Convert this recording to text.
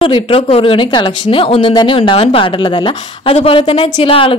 Retro chorionic കളക്ഷന് ഒന്നും തന്നെ ഉണ്ടാവാൻ പാടുള്ളതല്ല. അതുപോലെ തന്നെ ചില ആളുകൾ